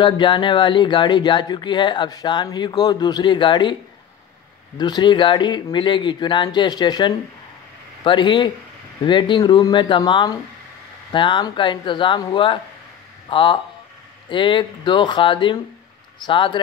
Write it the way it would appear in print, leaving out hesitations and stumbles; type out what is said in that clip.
जाने वाली गाड़ी जा चुकी है, अब शाम ही को दूसरी गाड़ी मिलेगी। चुनांचे स्टेशन पर ही वेटिंग रूम में तमाम क़याम का इंतज़ाम हुआ। एक दो खादिम साथ।